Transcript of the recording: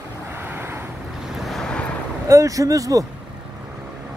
Ölçümüz bu.